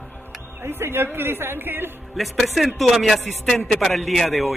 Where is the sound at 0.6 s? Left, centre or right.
Right.